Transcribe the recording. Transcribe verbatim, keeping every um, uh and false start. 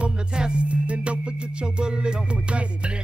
From the test, and don't forget your bulletproof Don't forget vest. it, nigga.